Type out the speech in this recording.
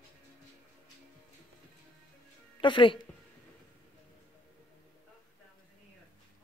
Rafri.